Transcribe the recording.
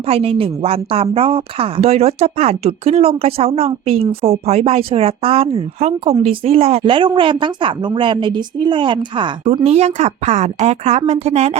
ภายใน 1 วันตามรอบค่ะ โดยรถจะผ่านจุดขึ้นลงกระเช้านองปิง Four Points by Sheraton ฮ่องกงดิสนีย์แลนด์และโรงแรมทั้ง 3 โรงแรมในดิสนีย์แลนด์ค่ะ route นี้ยังขับผ่าน Aircraft Maintenance.